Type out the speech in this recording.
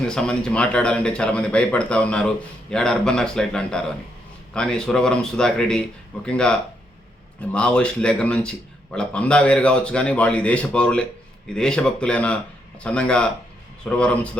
సంబంధించి మాట్లాడాలంటే చాలామంది భయపడతా ఉన్నారు, ఏడ అర్బన్ నక్సలైట్లు అంటారు అని. కానీ సురవరం సుధాకర్ రెడ్డి ముఖ్యంగా మావోయిస్టుల దగ్గర నుంచి వాళ్ళ పందా వేరు కావచ్చు, కానీ వాళ్ళు ఈ దేశ పౌరులే, ఈ దేశభక్తులైన చందంగా సురవరం.